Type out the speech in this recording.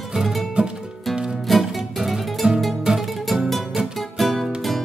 (no speech)